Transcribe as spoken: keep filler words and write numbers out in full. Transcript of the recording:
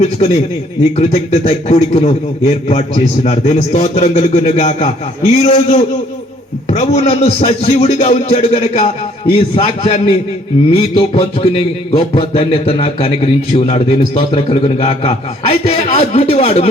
పిలుచుకుని ఈ కృతజ్ఞత కూడికను ఏర్పాటు చేసినారు. దేవుని స్తోత్రం కలుగును గాక. ఈ రోజు ప్రభు నన్ను సజీవుడిగా ఉంచాడు గనక ఈ సాక్ష్యాన్ని మీతో పంచుకునే గొప్ప ధన్యత నాకు అనుగ్రహించి ఉన్నాడు. దేవుని స్తోత్రం కలుగును గాక. అయితే ఆ గుడ్డివాడు.